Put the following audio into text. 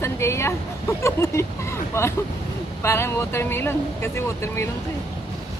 Sandia. Parang watermelon. Kasi watermelon to eh.